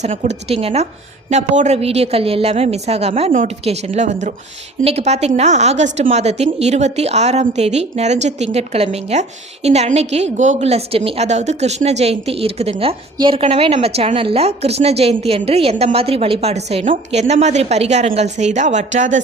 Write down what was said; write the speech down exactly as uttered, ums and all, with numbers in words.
கொடுத்துட்டிங்கன்னா நான் போடுற வீடியோக்கள் எல்லாமே மிஸ் ஆகாமல் நோட்டிஃபிகேஷனில் வந்துடும். இன்றைக்கி பார்த்திங்கன்னா ஆகஸ்ட் மாதத்தின் இருபத்தி ஆறாம் தேதி நிறைஞ்ச திங்கட்கிழமைங்க. இந்த அன்னைக்கு கோகுலாஷ்டமி, அதாவது கிருஷ்ண ஜெயந்தி இருக்குதுங்க. ஏற்கனவே நம்ம சேனலில் கிருஷ்ண ஜெயந்தி என்று எந்த மாதிரி வழிபாடு செய்யணும், எந்த மாதிரி பரிகாரங்கள் செய்தால் வற்றாத